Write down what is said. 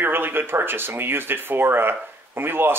A really good purchase, and we used it for when we lost.